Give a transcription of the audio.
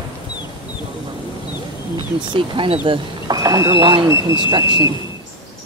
You can see kind of the underlying construction.